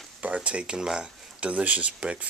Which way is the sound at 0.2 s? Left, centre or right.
Right.